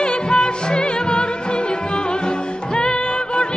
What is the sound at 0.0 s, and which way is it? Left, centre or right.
Music, left.